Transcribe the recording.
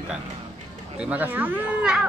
Terima kasih.